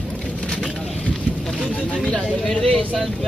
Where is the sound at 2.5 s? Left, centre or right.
Centre.